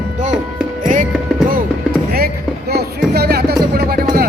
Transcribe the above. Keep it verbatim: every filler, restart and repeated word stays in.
दो, एक, दो, एक, दो. स्विंग जाऊ दे हाताचं पुढे पाठीमागं.